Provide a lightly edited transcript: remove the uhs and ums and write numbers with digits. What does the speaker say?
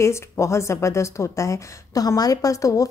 Test बहुत ज़बरदस्त होता है। तो हमारे पास तो वो।